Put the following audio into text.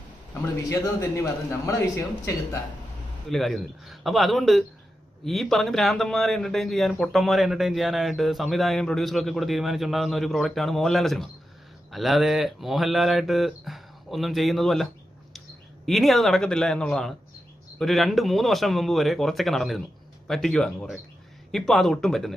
നമ്മൾ വിഷയത്തിൽ നിന്ന് തന്നെ പറഞ്ഞ് നമ്മളെ വിഷയം ചെകുത്താൻ. വലിയ കാര്യമൊന്നുമില്ല. അപ്പോൾ അതുകൊണ്ട് ഈ പറഞ്ഞ ഭ്രാന്തന്മാരെ എന്റർടൈൻ ചെയ്യാനും പൊട്ടന്മാരെ എന്റർടൈൻ ചെയ്യാനായിട്ട് സംവിധായകനും പ്രൊഡ്യൂസറും ഒക്കെ കൂടെ തീരുമാനിച്ചുണ്ടാകുന്ന ഒരു പ്രോഡക്റ്റാണ് മോഹൻലാലിന്റെ സിനിമ. അല്ലാതെ മോഹൻലാലായിട്ട് ഒന്നും ചെയ്യുന്നതുമല്ല. ഇനി അത് നടക്കത്തില്ല എന്നുള്ളതാണ്. ഒരു 2-3 വർഷം മുമ്പ് വരെ കുറച്ചൊക്കെ നടന്നിരുന്നു, പറ്റിക്കുമായിരുന്നു കുറേയൊക്കെ. ഇപ്പോൾ അത് ഒട്ടും പറ്റുന്നില്ല.